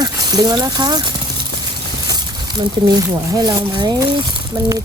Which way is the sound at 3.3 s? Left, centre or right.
Centre.